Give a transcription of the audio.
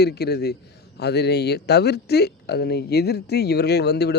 இருக்கிறது. அதனை தவிர்த்து அதனை எதிர்த்து இவர்கள் வந்துவிடுவார்கள்.